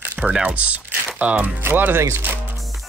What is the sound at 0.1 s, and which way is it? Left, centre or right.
Speech, right.